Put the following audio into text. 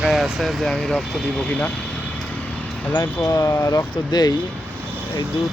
আছে যে আমি রক্ত দিব কিনা, তাহলে আমি রক্ত দেই। এই দু।